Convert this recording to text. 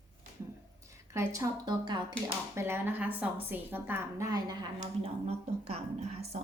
ใครชอบตัวเก่าที่ออกไปแล้วนะคะ24ก็ตามได้นะคะน้องพี่น้องเนาะตัวเก่านะคะ